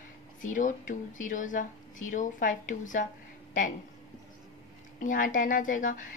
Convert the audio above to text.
0 2 0 ज़ा 0 5 2 ज़ा 10, यहाँ 10 आ जाएगा।